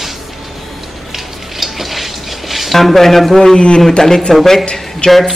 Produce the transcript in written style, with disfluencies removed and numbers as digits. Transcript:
I'm going to go in with a little wet jerk